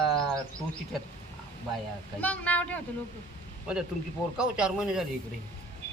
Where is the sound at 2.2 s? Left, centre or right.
Centre.